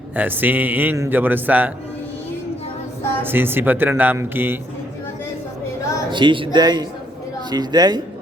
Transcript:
Scene জবর সা। Scene সিফাতের নাম কি? শীষ দেয়, শীষ দেয়।